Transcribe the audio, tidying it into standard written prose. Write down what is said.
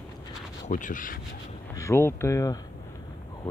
Хочешь желтая,